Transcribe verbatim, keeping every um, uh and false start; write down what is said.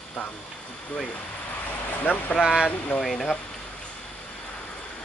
ตามด้วย น้ำปลานิดหน่อยนะครับ